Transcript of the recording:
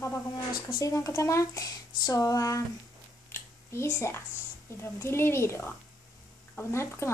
Pappa kommer og skal si noe til meg. Så vi ses i fremtidige videoer. Abonner på kanalen.